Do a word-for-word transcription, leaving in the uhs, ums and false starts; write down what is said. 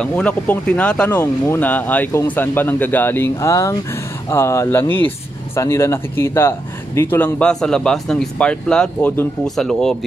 Ang una ko pong tinatanong muna ay kung saan ba nanggagaling ang uh, langis. Saan nila nakikita? Dito lang ba sa labas ng spark plug o dun po sa loob?